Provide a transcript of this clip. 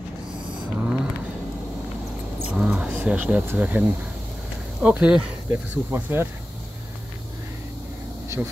So. Ah, sehr schwer zu erkennen. Okay, der Versuch war's wert. Ich hoffe,